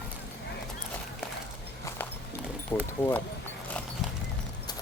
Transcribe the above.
หลวงปู่ทวด